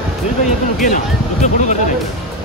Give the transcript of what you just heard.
भाई ये तो रुकिए ना, दूसरे फोटो करते नहीं।